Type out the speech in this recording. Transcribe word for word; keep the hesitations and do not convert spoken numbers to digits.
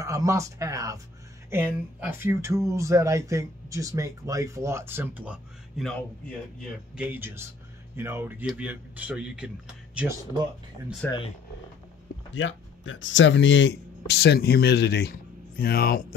A must have, and a few tools that I think just make life a lot simpler. You know, your, your gauges, you know, to give you so you can just look and say, yep, that's seventy-eight percent humidity, you know.